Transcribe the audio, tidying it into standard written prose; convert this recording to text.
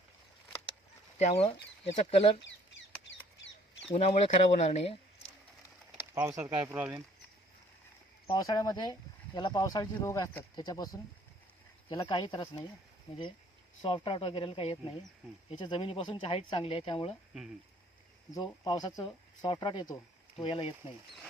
त्यामुळं याचा कलर उन्हामुळे खराब होणार नाही. पावसात काय प्रॉब्लेम? पावसाळ्यामध्ये याला पावसाळ्याचे रोग असतात, त्याच्यापासून याला काही त्रास नाही. म्हणजे सॉफ्ट रॉट वगैरे काही येत नाही. याच्या जमिनीपासूनची हाईट चांगली आहे, त्यामुळं जो पावसाचं सॉफ्ट रॉट येतो तो याला येत नाही.